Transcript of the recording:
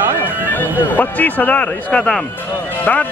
25,000 इसका दाम। दांत।